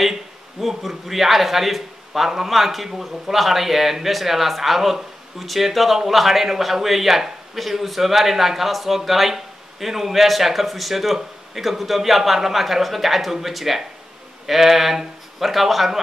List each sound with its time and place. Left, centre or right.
0.0 s a man's voice: centre